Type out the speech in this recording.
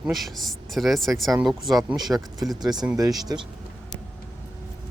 60-8960 yakıt filtresini değiştir.